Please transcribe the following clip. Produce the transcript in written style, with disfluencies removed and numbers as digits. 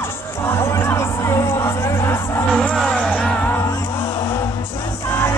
I want you to sing along to every single word.